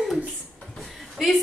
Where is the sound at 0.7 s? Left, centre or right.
Centre.